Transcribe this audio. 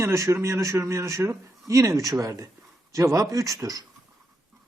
Yanaşıyorum, yanaşıyorum, yanaşıyorum. Yine 3'ü verdi. Cevap 3'tür.